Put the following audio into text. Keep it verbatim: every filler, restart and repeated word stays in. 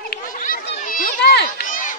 ठीक है।